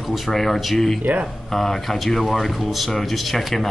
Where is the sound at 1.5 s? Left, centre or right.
Centre.